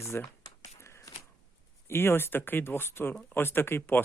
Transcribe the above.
І ось такий.